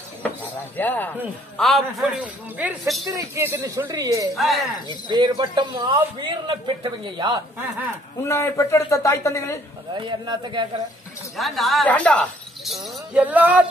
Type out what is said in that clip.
ராஜா, அப்படி உன் பேர் சித்திரைக்கேதுன்னு சொல்றியே, இப்பேற்பட்ட மா வீரனை பெற்றவங்க யார்? உன்னை பெற்றெடுத்த தாய் தந்தைகள். என்னத்த கேக்குற? ஏண்டா எல்லா